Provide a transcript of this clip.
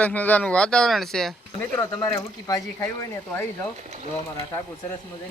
સરસ મજાનું વાતાવરણ છે. મિત્રો, તમારે હુકી ભાજી ખાવી હોય ને તો આવી જાઓ. જો અમારા ઠાકુર સરસ મજાની.